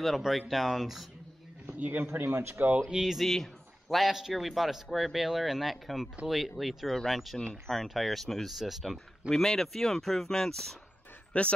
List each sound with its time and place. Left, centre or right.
0.0 s speech: centre
1.7 s a man's voice: right
2.0 s a man's voice: right
2.5 s speech: right
2.9 s speech: centre
7.3 s speech: centre
7.7 s speech: centre
9.3 s speech: centre
11.3 s speech: left